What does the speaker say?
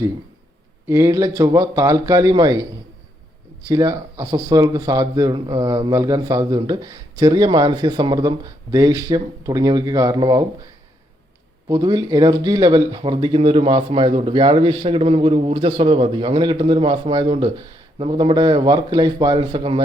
ചെയ്യും. ഏഴിലെ ചൊവ്വ താൽക്കാലികമായി ചില അസ്വസ്ഥതകൾക്ക് നൽകാൻ സാധ്യതയുണ്ട്. ചെറിയ മാനസിക സമ്മർദ്ദം, ദേഷ്യം തുടങ്ങിയവയ്ക്ക് കാരണമാവും. പൊതുവിൽ എനർജി ലെവൽ വർദ്ധിക്കുന്ന ഒരു മാസമായതുകൊണ്ട്, വ്യാഴവീക്ഷണം കിട്ടുമ്പോൾ നമുക്കൊരു ഊർജ്ജസ്വലത വർദ്ധിക്കും. അങ്ങനെ കിട്ടുന്നൊരു മാസമായതുകൊണ്ട് നമുക്ക് നമ്മുടെ work life balance ഒക്കെ നന്നായി.